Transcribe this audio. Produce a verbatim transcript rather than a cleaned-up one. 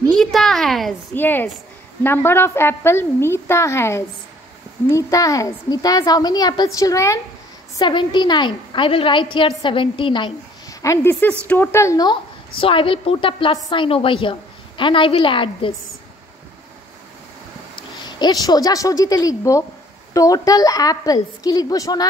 Meeta has, yes. Number of apple Meeta has. Meeta has. Meeta has how many apples, children? seventy-nine. I will write here seventy-nine. And this is total, no? So I will put a plus sign over here and I will add this. এর সোজাসুজিতে লিখব total apples. কি লিখবো সোনা?